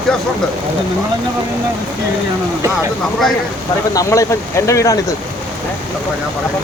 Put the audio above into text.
വ്യത്യാസമുണ്ട്. അത് നിങ്ങൾ തന്നെ പറയുന്ന റിസ്ക് ഏരിയയാണെന്ന്. അത് നമ്മളെ സാറേ, ഇപ്പം നമ്മളിപ്പം എന്റെ വീടാണിത്. ഞാൻ പറയുന്നത്.